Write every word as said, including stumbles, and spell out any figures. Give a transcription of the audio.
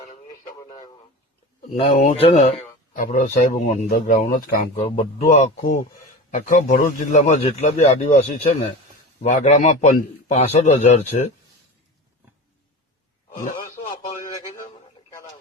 Minister બનાવ્યો. ના, હું છે ને આપડે સાહેબ, હું અંડરગ્રાઉન્ડ જ કામ કરું. બધું આખું આખા ભરૂચ જિલ્લામાં જેટલા બી આદિવાસી છે ને, વાગરામાં પાસઠ હજાર છે. હવે શું આપવાનું છે કહીજો મને, એટલે ખ્યાલ આવે.